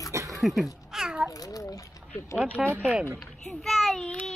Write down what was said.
What happened?